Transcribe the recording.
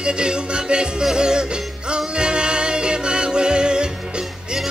To do my best for her, on that I give my word.